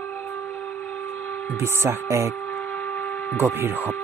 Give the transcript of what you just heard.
বিশ্বাস এক গভীৰ শব্দ।